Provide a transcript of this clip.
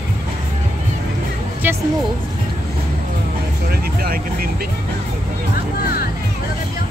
Just move. It's already, I can be bit.